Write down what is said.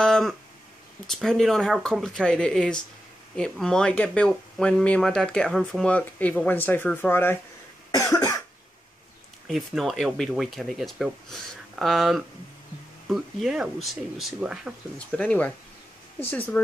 Depending on how complicated it is, it might get built when me and my dad get home from work, either Wednesday through Friday. If not, it'll be the weekend it gets built. But yeah, we'll see. We'll see what happens. But anyway, this is the room.